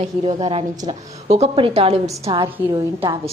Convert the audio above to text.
హీరోగా రాణించిన ఒకప్పటి Tollywood star heroine టావిష్.